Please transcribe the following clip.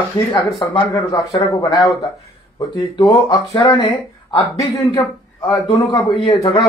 फिर अगर सलमान खान तो अक्षरा को बनाया होती तो अक्षरा ने अब भी जो इनका दोनों का ये झगड़ा।